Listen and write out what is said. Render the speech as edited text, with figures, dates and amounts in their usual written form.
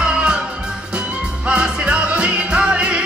Ma si lato d'Italia.